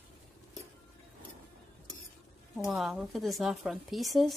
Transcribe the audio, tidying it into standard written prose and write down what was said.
Wow, look at the saffron pieces.